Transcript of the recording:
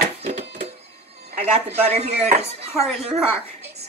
I got the butter here and it's hard as a rock.